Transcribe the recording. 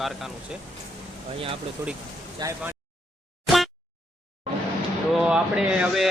કારખાનું છે. અહીંયા આપણે થોડીક ચાય પાણી. તો આપણે હવે.